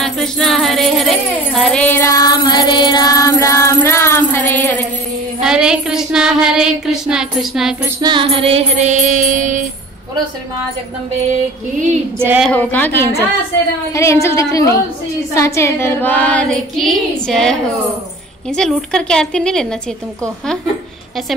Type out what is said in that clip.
कृष्णा हरे हरे, हरे राम राम राम हरे हरे, हरे कृष्णा कृष्णा कृष्णा हरे हरे। बोलो श्री माँ जगदम्बे की जय हो। कहाँ की एंजल? अरे एंजल दिख रही नहीं। सांचे दरबार की जय हो। एंजल उठ करके आरती नहीं लेना चाहिए तुमको। हाँ ऐसे।